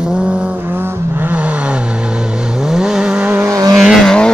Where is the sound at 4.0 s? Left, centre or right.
Centre.